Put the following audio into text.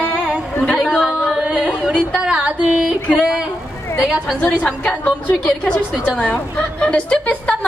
아이고, 우리 딸 아들 그래, 내가 잔소리 잠깐 멈출게 이렇게 하실 수도 있잖아요. 근데 stupid stop.